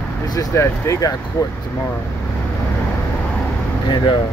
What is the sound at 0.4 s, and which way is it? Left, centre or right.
Speech, left.